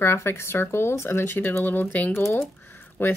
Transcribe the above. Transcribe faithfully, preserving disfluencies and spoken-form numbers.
Graphic circles, and then she did a little dangle with